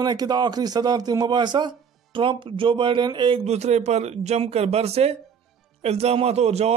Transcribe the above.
मुनअकिदा आखिरी सदारती मुबाहिसा, Trump Joe Biden एक दूसरे पर जमकर बरसे, इल्ज़ामात और जवाब।